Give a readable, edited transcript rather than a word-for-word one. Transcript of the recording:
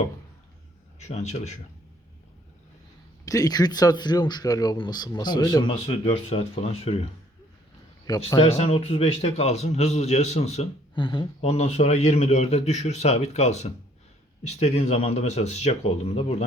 Yok. Şu an çalışıyor. Bir de 2-3 saat sürüyormuş galiba bunun ısınması, Tabii öyle mi? ısınması 4 saat falan sürüyor. Yapma İstersen 35'te kalsın, hızlıca ısınsın. Ya. Hı. Ondan sonra 24'e düşür, sabit kalsın. İstediğin zaman da mesela sıcak olduğunda buradan